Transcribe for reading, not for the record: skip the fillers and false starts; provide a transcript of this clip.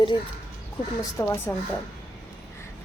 खूप मस्त वास आणतात.